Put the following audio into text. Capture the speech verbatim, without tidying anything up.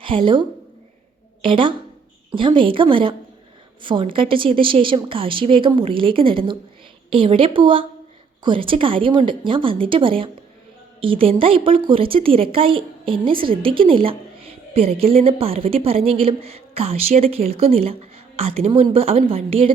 Hello എടാ, ഞാൻ വേഗം വരാം. ഫോൺ കട്ട് ചെയ്ത ശേഷം കാശി വേഗം മുറിയിലേക്ക് നടന്നു. എവിടെ പോവാ? കുറച്ച് കാര്യമുണ്ട്, ഞാൻ വന്നിട്ട് പറയാം. ഇതെന്താ ഇപ്പോൾ കുറച്ച് തിരക്കായി, എന്നെ ശ്രദ്ധിക്കുന്നില്ല? പിറകിൽ നിന്ന് പാർവതി പറഞ്ഞെങ്കിലും കാശി അത് കേൾക്കുന്നില്ല. അതിനു മുൻപ് അവൻ വണ്ടിയെടുത്ത്.